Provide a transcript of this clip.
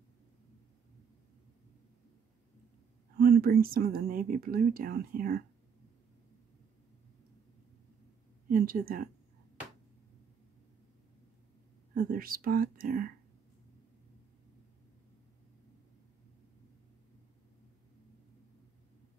I want to bring some of the navy blue down here into that other spot there.